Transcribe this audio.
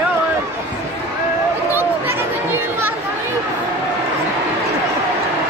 It looks better than you last week.